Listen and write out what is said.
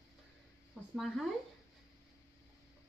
Volgens mij.